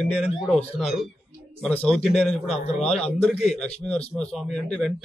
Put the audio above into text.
India నుంచి కూడా వస్తున్నారు. మన సౌత్ ఇండియా నుంచి కూడా అందరూ రావాలి. అందరికీ లక్ష్మీ నరసింహస్వామి అంటే వెంటనే.